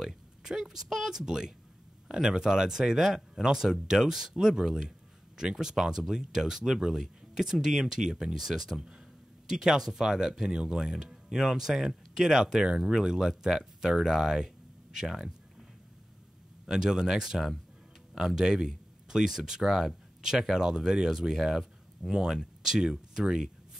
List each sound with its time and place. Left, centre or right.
0.0 s speech: centre
16.6 s speech: centre